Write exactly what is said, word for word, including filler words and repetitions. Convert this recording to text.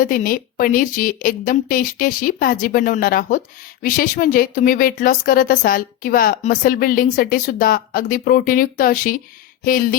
पद्धतीने पनीरची एकदम टेस्टी अशी भाजी बनवणार आहोत. विशेष म्हणजे तुम्ही वेट लॉस करत असाल किंवा मसल बिल्डिंगसाठी सुद्धा अगदी प्रोटीनयुक्त अशी हेल्दी.